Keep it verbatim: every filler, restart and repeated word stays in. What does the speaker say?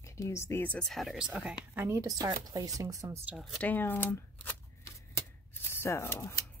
Could use these as headers. Okay, I need to start placing some stuff down. So.